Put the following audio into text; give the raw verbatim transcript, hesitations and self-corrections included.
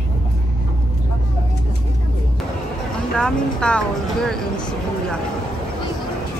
Ang daming tao here in Shibuya.